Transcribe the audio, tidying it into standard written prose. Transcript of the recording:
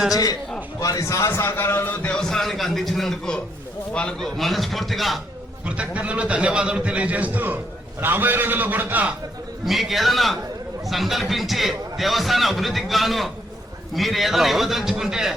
వారి సహ సహకారాలు దేవస్థానానికి అందించినందుకు వాళ్ళకు మనస్ఫూర్తిగా కృతజ్ఞతలు, ధన్యవాదాలు తెలియజేస్తూ, రాబోయే రోజుల్లో కూడా మీకు ఏదైనా సంకల్పించి దేవస్థాన అభివృద్ధికి గాను మీరు ఏదైనా ఇవ్వదలుచుకుంటే.